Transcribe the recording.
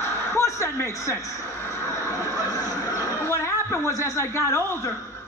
Of course that makes sense. But what happened was as I got older,